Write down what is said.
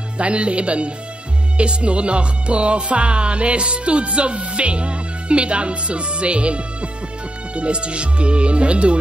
Dein Leben ist nur noch profan, es tut so weh, mit anzusehen. Du lässt dich gehen, du.